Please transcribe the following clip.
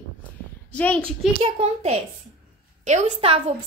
Gente, o que que acontece? Eu estava